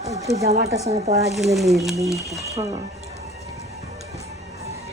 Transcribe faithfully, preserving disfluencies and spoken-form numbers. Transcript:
একটু জামাটার সঙ্গে পরার জন্য নিয়ে নিলাম। হ্যাঁ।